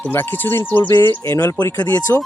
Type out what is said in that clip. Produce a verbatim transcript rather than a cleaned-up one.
তোমরা কিছুদিন পূর্বে অ্যানুয়াল পরীক্ষা দিয়েছো।